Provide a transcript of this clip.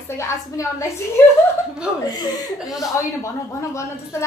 आँसु पनि आउनु लागिसक्यो। म त अघि नै भनौँ भनौँ भनौँ जस्तो।